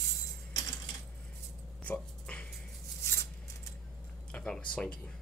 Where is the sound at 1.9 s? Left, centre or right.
Centre.